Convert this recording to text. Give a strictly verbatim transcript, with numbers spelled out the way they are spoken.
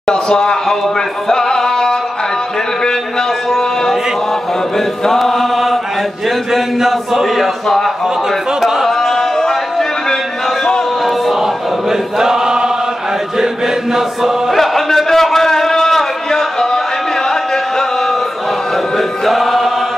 يا صاحب الثار عجل بالنصر، يا صاحب الثار عجل بالنصر، يا صاحب الثار عجل بالنصر، صاحب الثار عجل بالنصر. إحنا دعيناك يا قائم يا دخل، صاحب الثار.